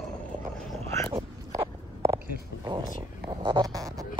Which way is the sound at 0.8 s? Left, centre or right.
Centre.